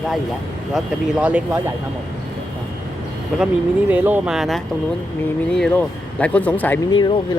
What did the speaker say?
ได้อยู่แล้วแล้วจะมีล้อเล็กล้อใหญ่มาหมด แล้วก็มีมินิเวโร่มานะ ตรงนู้นมีมินิเวโร่หลายคนสงสัยมินิเวโร่คือ